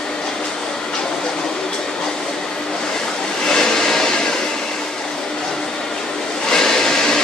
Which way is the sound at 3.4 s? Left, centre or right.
Centre.